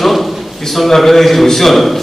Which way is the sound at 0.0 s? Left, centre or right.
Centre.